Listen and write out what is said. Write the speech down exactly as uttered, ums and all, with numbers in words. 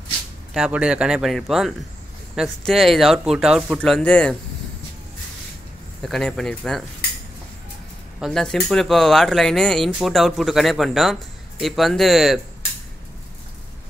டேப்போடு இதை கனெக்ட் பண்ணியிருப்போம். நெக்ஸ்ட்டு இது அவுட்புட், அவுட்புட்டில் வந்து இதை கனெக்ட் பண்ணியிருப்பேன். அதுதான் சிம்பிள். இப்போ water line input output connect பண்ணிட்டோம். இப்போ வந்து.